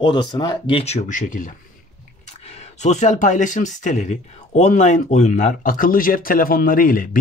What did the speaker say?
Odasına geçiyor bu şekilde. Sosyal paylaşım siteleri, online oyunlar, akıllı cep telefonları ile.